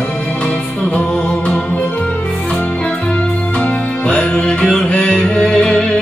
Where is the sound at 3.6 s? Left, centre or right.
Centre.